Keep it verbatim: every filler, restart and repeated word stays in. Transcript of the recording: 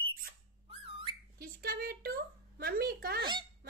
किसका बेटू? मम्मी का।